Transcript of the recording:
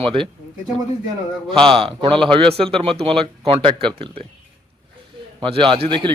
मध्ये. त्याच्यामध्येच द्या ना. हा, कोणाला हवी असेल तर मग तुम्हाला कॉन्टॅक्ट करतील ते. माझी आजी देखील.